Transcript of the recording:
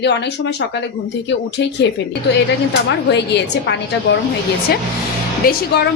অনেক সময় সকালে ঘুম থেকে উঠেই খেয়ে ফেলি। তো এটা কিন্তু আমার হয়ে গিয়েছে, পানিটা গরম হয়ে গিয়েছে। বেশি গরম।